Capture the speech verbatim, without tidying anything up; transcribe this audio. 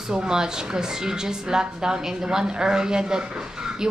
So much because you just locked down in the one area that you.